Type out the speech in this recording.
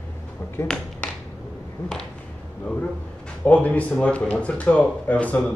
Ok. Dobro. Ovde nisam lepo nacrtao, evo sada.